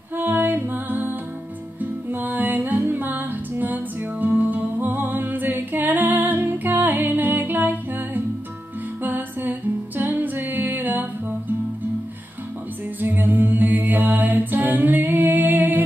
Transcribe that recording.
Heimat, meinen Macht Nation, sie kennen keine Gleichheit, was hätten sie davon? Und sie singen die alten Lieder.